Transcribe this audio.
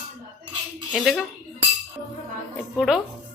ఎందుకు? ఇప్పుడు.